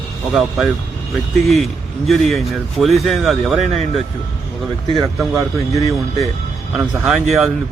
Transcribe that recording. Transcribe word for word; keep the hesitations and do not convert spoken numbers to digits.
ఒక ప- వ్యక్తికి ఇంజురీ అయింది, అది పోలీసేం కాదు, ఎవరైనా ఉండొచ్చు. ఒక వ్యక్తికి రక్తం కారుతూ ఇంజురీ ఉంటే మనం సహాయం చేయాల్సింది.